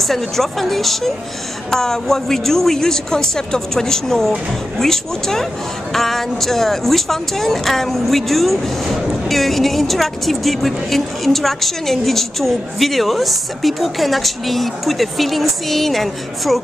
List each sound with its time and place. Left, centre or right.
0.0 s a woman's voice: centre